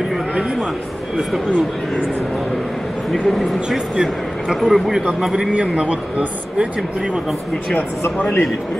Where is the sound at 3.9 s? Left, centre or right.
Centre.